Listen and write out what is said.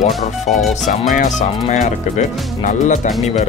Water fall செம்மையாக இருக்குது. நல்ல தண்ணி வருது.